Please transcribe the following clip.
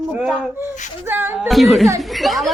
কি?